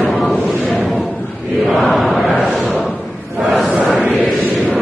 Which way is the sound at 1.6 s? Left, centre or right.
Centre.